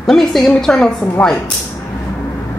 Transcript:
Let me see. Let me turn on some lights.